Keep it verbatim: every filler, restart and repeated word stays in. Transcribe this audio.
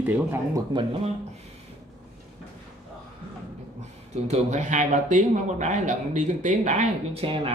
Tiểu tao cũng bực mình lắm á. Thường thường phải hai ba tiếng mới có đái lần, đi cái tiếng đái cái xe nào.